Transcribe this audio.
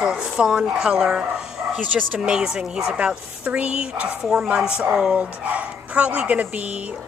Fawn color. He's just amazing. He's about 3 to 4 months old, probably going to be